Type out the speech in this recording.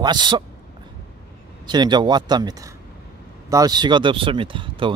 왔어. 진행자 왔답니다. 날씨가 덥습니다. 더운.